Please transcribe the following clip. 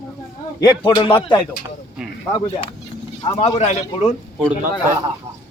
एक फोडून मागताय तो. मागू द्या. हा, मागू राहिले फोडून. फोडून मागताय. हा.